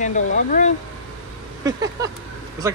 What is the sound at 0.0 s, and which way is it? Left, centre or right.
Speech, centre.